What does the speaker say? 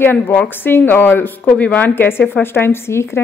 Unboxing और उसको विवान कैसे फर्स्ट टाइम सीख रहे।